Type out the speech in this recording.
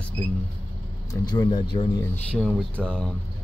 Been enjoying that journey and sharing with